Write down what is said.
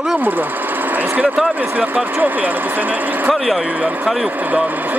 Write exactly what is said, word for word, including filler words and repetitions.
Oluyor mu burada? Eskiden tabii eskiden kar çoktu yani, bu sene ilk kar yağıyor yani, kar yoktu daha doğrusu.